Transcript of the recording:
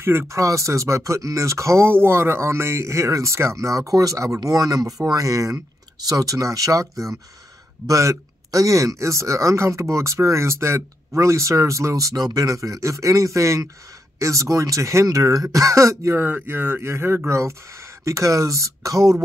Process by putting this cold water on their hair and scalp. Now, of course, I would warn them beforehand so to not shock them. But again, it's an uncomfortable experience that really serves little to no benefit. If anything, it's going to hinder your hair growth because cold